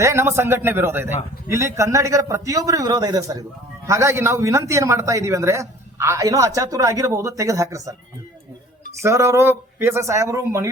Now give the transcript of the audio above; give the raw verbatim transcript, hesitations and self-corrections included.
ನಮ್ಮ ಸಂಘಟನೆ ವಿರೋಧ ಇದೆ. ಇಲ್ಲಿ ಕನ್ನಡಿಗರ ಪ್ರತಿಯೊಬ್ಬರು ವಿರೋಧ ಇದೆ ಸರ್ ಇದು. ಹಾಗಾಗಿ ನಾವು ವಿನಂತಿ ಏನ್ ಮಾಡ್ತಾ ಇದೀವಿ ಅಂದ್ರೆ, ಆ- ಏನೋ ಅಚಾತುರ ಆಗಿರಬಹುದು, ತೆಗೆದು ಹಾಕ್ರಿ ಸರ್. ಸರ್ ಅವರು, P S I ಸಾಹೇಬರು ಮನವಿ.